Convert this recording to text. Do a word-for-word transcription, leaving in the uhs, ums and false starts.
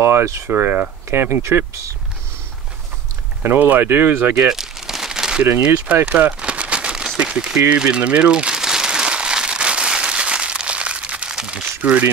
For our camping trips. And all I do is I get a bit of newspaper, stick the cube in the middle, and screw it in.